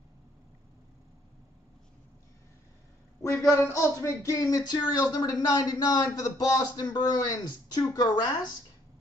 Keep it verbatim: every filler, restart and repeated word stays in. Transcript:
We've got an Ultimate Game Materials number to ninety-nine for the Boston Bruins, Tuukka Rask.